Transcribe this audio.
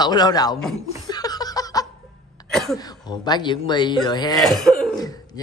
Khẩu lao động. Ồ, bán dưỡng mì rồi ha.